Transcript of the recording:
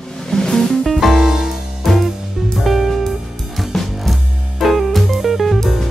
(no speech)